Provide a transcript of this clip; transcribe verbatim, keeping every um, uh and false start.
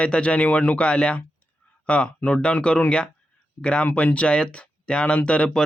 पंचायताच्या निवडणुका आल्या. हां, नोट डाऊन करून घ्या. ग्रामपंचायत, त्यानंतर.